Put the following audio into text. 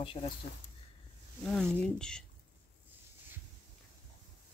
Еще растет. Вон, видишь.